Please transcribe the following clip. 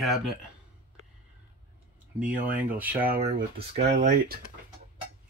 Cabinet, neo-angle shower with the skylight.